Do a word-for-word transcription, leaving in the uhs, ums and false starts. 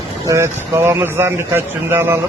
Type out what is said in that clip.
Evet, babamızdan birkaç cümle alalım.